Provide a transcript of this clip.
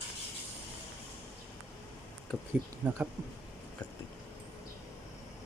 กระพริบนะครับ ปกติ